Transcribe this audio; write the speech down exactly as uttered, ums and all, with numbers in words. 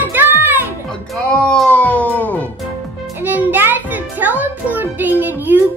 Done! Oh! And then that's the teleport thing, and you.